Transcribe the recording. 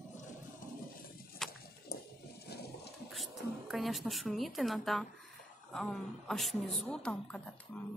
Так что, конечно, шумит иногда аж внизу, там, когда там.